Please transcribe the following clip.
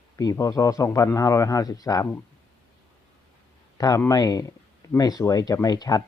ปีพ.ศ. 2553 ถ้าไม่สวยจะไม่ชัด